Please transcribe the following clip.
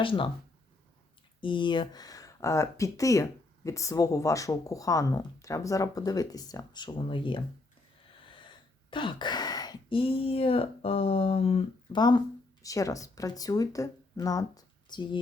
І піти від свого вашого коханого. Треба зараз подивитися, що воно є. Так, і вам ще раз працюйте над цією.